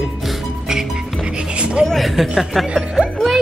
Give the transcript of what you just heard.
All right.